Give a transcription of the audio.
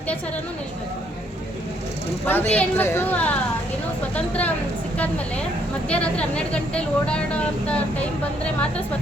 ಅತ್ಯಾಚಾರನೂ ನಿಲ್ಬೇಕು. ಒಂಟಿ ಹೆಣ್ಮಕ್ಳು ಏನೋ ಸ್ವತಂತ್ರ ಸಿಕ್ಕಾದ್ಮೇಲೆ ಮಧ್ಯರಾತ್ರಿ 12 ಗಂಟೆಲಿ ಓಡಾಡೋ ಅಂತ ಟೈಮ್ ಬಂದರೆ ಮಾತ್ರ.